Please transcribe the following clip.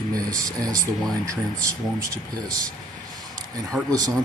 Miss as the wine transforms to piss. And heartless.